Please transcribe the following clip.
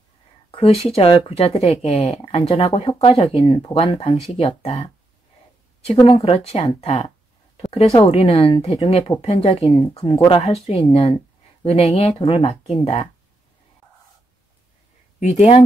그 시절 부자들에게 안전하고 효과적인 보관 방식이었다. 지금은 그렇지 않다. 그래서 우리는 대중의 보편적인 금고라 할 수 있는 은행에 돈을 맡긴다. 위대한